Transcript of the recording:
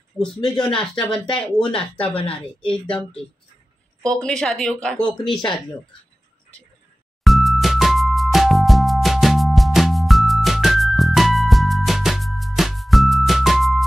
उसमें जो नाश्ता बनता है वो नाश्ता बना रहे, एकदम टेस्टी। कोकनी शादियों का। कोकनी शादियों का।